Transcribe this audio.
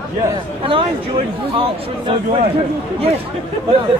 Yes. And I enjoyed answering those questions. Yes. But the